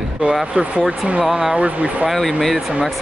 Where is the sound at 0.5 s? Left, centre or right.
Centre.